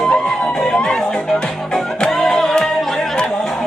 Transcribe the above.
Moja milá.